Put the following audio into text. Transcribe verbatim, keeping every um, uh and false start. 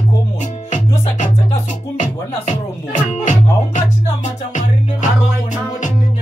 Common, ndosaka dzakazokumbirwa naSoromoni. Haungachinamata Mwari nemamoni.